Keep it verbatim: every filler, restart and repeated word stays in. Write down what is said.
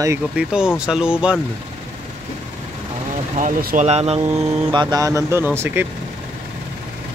Ikot dito sa looban. At halos wala nang badaanan doon, ang sikip.